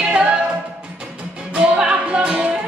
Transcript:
Up before I blow it.